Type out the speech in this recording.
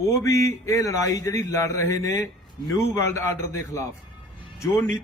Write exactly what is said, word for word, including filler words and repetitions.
اوہ وی ایہہ لڑائی جیہڑی لڑ رہے نیں new world order دے خلاف، جو۔